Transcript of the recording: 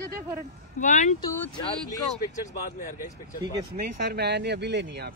1 2 3 गो। Pictures बाद में यार गाइस, पिक्चर्स ठीक है। नहीं सर, मैं नहीं अभी लेनी है।